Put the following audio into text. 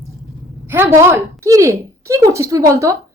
হ্যাঁ বল, কি রে, কি করছিস তুই বলতো?